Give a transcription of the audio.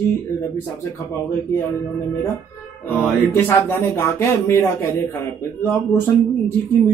रफ़ी साहब से खफा हो गए कि यार इन्होंने मेरा इनके साथ गाने गा के मेरा कैरियर खराब कर दिया। तो आप रोशन जी की।